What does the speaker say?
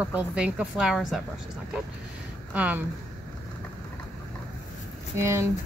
Purple Vinca flowers. That brush is not good. In.